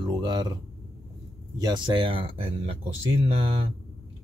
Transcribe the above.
Lugar, ya sea en la cocina.